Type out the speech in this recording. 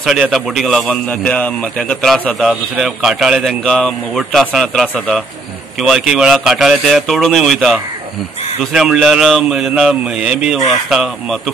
साडी येता बोटीक लागून तांकां त्रास जाता. दुसरे काटाळे तांकां ओडटा आसतना त्रास जाता किंवा एक एक वेळार काटाळे ते तोडूनय वयता. दुसरें म्हणल्यार जेन्ना हें बी आसता.